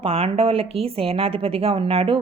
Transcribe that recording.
పాండవులకి సేనాధిపతిగా ఉన్నాడు.